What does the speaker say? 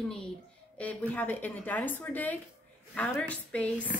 Need. We have it in the Dinosaur Dig, Outer Space,